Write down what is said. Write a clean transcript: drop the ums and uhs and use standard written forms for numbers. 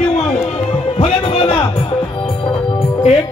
हुआ हूं। भगत बोला, एक।